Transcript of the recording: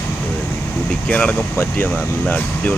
കുടിക്കാനടക്കം പറ്റിയ നല്ല അടിപൊളി.